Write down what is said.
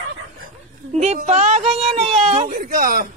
Hindi pa, ganyan na yan. Joker ka.